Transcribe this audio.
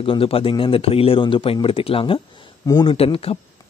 வந்து பார்த்திங்கன்னா இந்த ட்ரெய்லர் வந்து பயன்படுத்திக்கலாங்க. 3 டன்.